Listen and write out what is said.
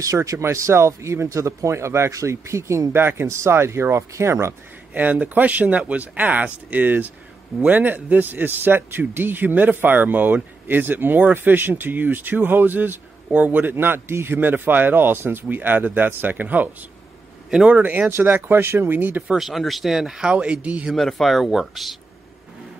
Research it myself, even to the point of actually peeking back inside here off camera. And the question that was asked is, when this is set to dehumidifier mode, is it more efficient to use two hoses, or would it not dehumidify at all since we added that second hose? In order to answer that question, we need to first understand how a dehumidifier works.